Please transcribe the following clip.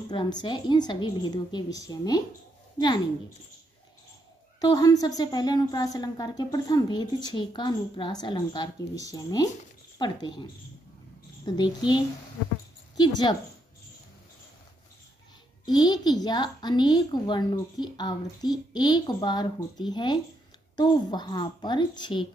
क्रम से इन सभी भेदों के विषय में जानेंगे। तो हम सबसे पहले अनुप्रास अलंकार के प्रथम भेद छेकानुप्रास अलंकार के विषय में पढ़ते हैं। तो देखिए कि जब एक या अनेक वर्णों की आवृत्ति एक बार होती है तो वहां पर